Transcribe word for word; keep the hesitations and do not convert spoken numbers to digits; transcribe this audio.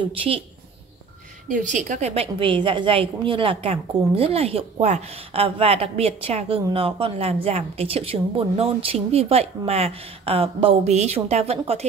Điều trị Điều trị các cái bệnh về dạ dày cũng như là cảm cúm rất là hiệu quả. À, và đặc biệt trà gừng nó còn làm giảm cái triệu chứng buồn nôn. Chính vì vậy mà à, bầu bí chúng ta vẫn có thể.